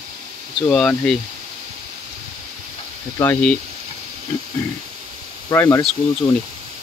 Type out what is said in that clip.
Chuan hei hetlai hi primary school chu a ni.